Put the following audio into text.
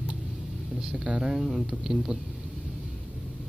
Terus sekarang untuk input.